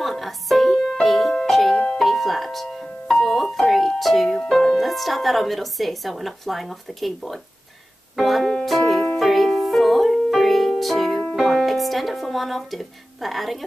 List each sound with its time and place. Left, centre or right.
0.0 s music: centre